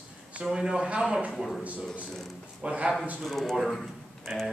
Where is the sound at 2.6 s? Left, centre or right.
Right.